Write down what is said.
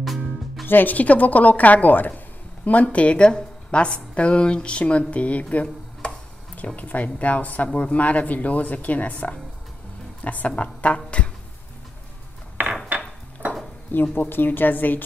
Gente, o que que eu vou colocar agora? Manteiga, bastante manteiga, que é o que vai dar o sabor maravilhoso aqui nessa batata. E um pouquinho de azeite.